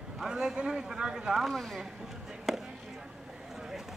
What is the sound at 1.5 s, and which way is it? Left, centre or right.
Speech, centre.